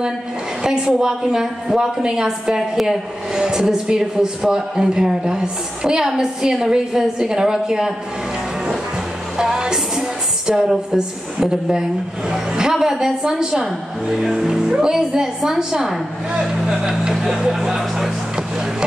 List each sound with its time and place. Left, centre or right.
0.7 s a man's voice: centre
9.4 s music: centre
10.7 s a man's voice: centre